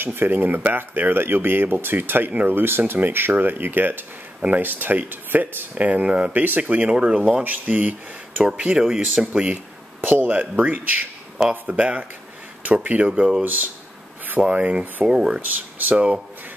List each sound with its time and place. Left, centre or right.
0.0 s speech: right; by 9.3 s centre
9.3 s speech: right
15.5 s speech: right